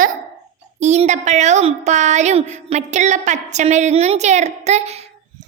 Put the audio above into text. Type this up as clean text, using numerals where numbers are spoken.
ഈന്തപ്പഴവും പാലും മറ്റുള്ള പച്ചമരുന്നും ചേർത്ത്.